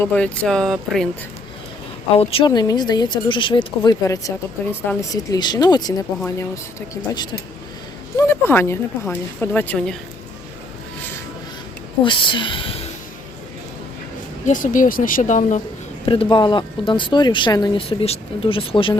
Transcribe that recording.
Подобається принт. А от чорний, мені здається, дуже швидко випереться, тобто він стане світліший. Ну, оці непогані, ось такі, бачите? Ну, непогані, непогані, по 20. Ось. Я собі ось нещодавно придбала у Дансторі в Шенноні собі дуже схоже.